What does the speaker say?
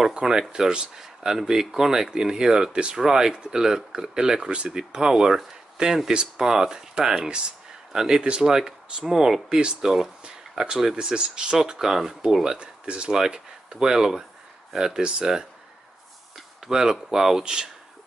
Connectors, and we connect in here this right electricity power, then this part bangs, and it is like small pistol. Actually this is shotgun bullet. This is like 12 gauge.